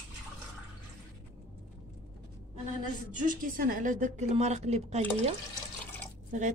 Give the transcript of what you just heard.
أنا هنا زدت جوج كيسان على داك المرق اللي بقى ليا.